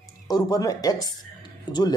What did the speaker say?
और ऊपर में एक्स जो।